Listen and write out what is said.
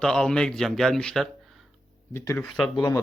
Da almaya gideceğim. Gelmişler. Bir türlü fırsat bulamadım.